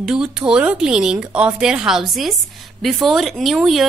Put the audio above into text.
Do thorough cleaning of their houses before New Year.